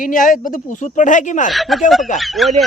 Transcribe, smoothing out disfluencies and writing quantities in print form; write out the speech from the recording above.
ની આવે તો બધું પૂછવું જ પડે કે મારે. હું કેવું હગા? ઓલે.